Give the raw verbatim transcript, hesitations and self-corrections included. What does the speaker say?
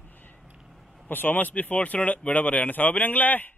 അപ്പോൾ സോമസ് ബി ഫോൾസിനോട് വിട പറയാണ്. സോബിനങ്ങളെ.